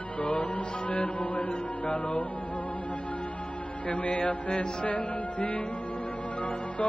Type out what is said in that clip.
Conservo el calor que me hace sentir.